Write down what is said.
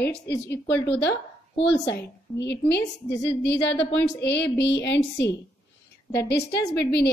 Is equal to the whole side. It means these are the points A, B and C. The distance between